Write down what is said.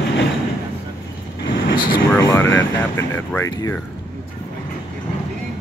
This is where a lot of that happened at right here.